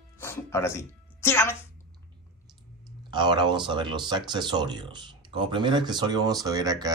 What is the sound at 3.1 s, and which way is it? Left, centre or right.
Speech, centre.